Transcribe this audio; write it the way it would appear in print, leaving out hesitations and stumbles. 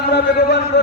আমরা বেগবান।